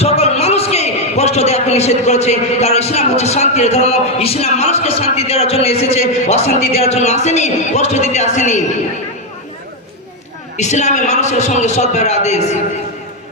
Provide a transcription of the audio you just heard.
সকল মানুষকে কষ্ট দেওয়াকে নিষেধ করেছে, কারণ ইসলাম হচ্ছে শান্তির ধর্ম। ইসলাম মানুষকে শান্তি দেওয়ার জন্য এসেছে, অশান্তি দেওয়ার জন্য আসেনি, কষ্ট দিতে আসেনি। ইসলামে মানুষের সঙ্গে সদ্ব্যবহারের আদেশ।